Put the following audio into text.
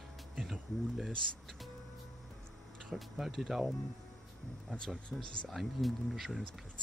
in Ruhe lässt. Drückt mal die Daumen. Ansonsten ist es eigentlich ein wunderschönes Plätzchen.